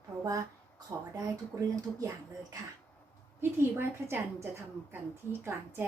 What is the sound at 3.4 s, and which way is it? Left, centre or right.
A woman's voice, right.